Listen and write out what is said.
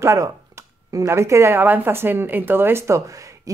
Claro, una vez que avanzas en todo esto.